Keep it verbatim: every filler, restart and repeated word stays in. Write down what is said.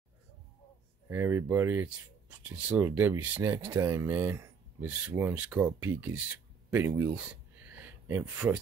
Hey everybody, it's it's Little Debbie Snacks time, man. This one's called Pika's Spinning Wheels and Frosted.